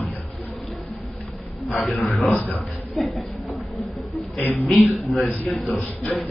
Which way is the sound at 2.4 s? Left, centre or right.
Left.